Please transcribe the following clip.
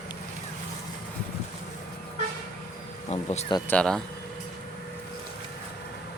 বস্তার চারা।